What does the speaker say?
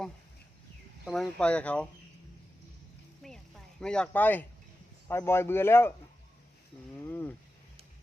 ทำไมไม่ไปกับเขา ไม่อยากไป ไม่อยากไป ไปบ่อยเบื่อแล้ว